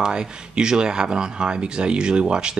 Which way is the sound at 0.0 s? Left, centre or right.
Centre.